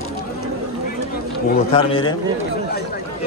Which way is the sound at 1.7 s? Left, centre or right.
Centre.